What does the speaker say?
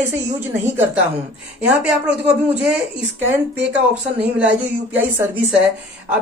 इसे यूज नहीं करता हूँ। यहाँ पे आप लोग देखो अभी मुझे स्कैन पे का ऑप्शन नहीं मिला है, जो यूपीआई सर्विस है।